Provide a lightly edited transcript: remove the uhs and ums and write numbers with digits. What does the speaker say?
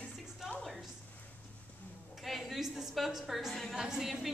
$96. Okay, who's the spokesperson? I'm seeing.